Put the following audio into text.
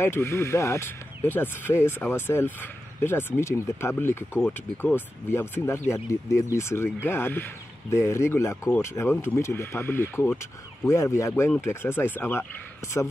To do that, let us face ourselves, let us meet in the public court, because we have seen that they disregard the regular court. We are going to meet in the public court where we are going to exercise our